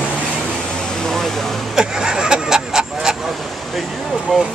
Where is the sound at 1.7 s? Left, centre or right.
Centre.